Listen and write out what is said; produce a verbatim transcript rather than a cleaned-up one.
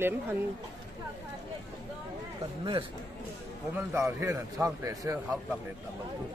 Lem han. Kan mess commander hian han chhang teh se hau tak leh tak lo chu.